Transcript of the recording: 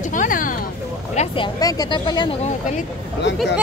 Chona. Gracias. Ven que estoy peleando con el pelito. Blanca.